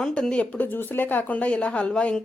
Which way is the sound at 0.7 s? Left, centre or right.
Left.